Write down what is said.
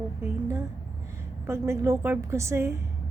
Okay na. Pag nag low carb kasi.